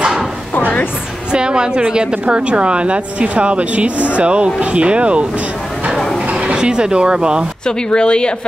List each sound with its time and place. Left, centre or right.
0.6 s music: left
1.3 s a woman's voice: right
6.4 s speech: right
7.6 s speech: left